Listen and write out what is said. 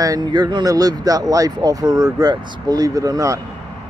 And you're going to live that life off of regrets, believe it or not.